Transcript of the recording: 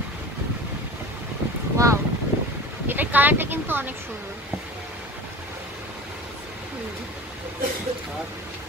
Wow, এটার কালারটা কিন্তু অনেক সুন্দর।